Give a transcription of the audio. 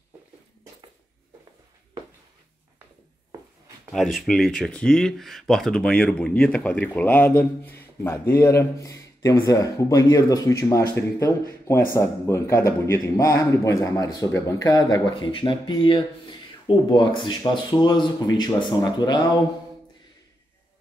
Área split aqui, porta do banheiro bonita, quadriculada, madeira. Temos o banheiro da suíte master, então, com essa bancada bonita em mármore, bons armários sobre a bancada, água quente na pia, o box espaçoso, com ventilação natural.